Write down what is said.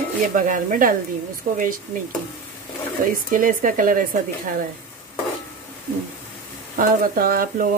ये बघार में डाल दी, उसको वेस्ट नहीं की, तो इसके लिए इसका कलर ऐसा दिखा रहा है। और बताओ आप लोगों।